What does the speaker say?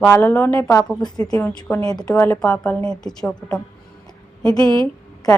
వాళ్ళలోనే పాపపు స్థితి ఉంచుకొని ఎదుటి వాళ్ళ పాపాలని ఎత్తి చూపటం. ఇది.